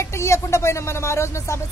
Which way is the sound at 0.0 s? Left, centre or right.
Left.